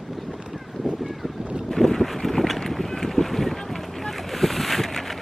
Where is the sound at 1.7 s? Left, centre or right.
Centre.